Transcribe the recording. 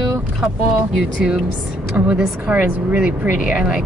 Couple YouTubes. Oh, this car is really pretty. I like